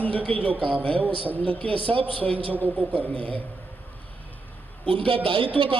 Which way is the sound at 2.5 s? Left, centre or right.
Right.